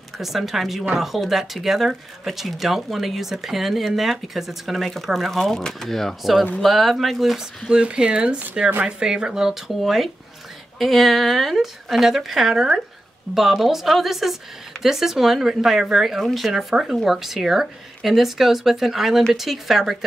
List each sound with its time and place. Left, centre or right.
0.2 s speech: centre
5.4 s speech: centre
7.7 s speech: right; by 20.0 s centre